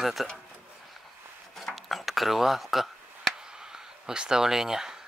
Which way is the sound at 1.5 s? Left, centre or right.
Centre.